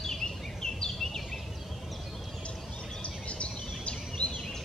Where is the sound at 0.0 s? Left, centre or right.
Centre.